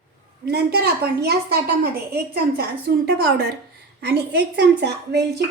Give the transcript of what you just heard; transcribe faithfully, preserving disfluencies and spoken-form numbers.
नंतर आपण याच ताटामध्ये एक चमचा सुंठ पावडर आणि एक चमचा वेलची.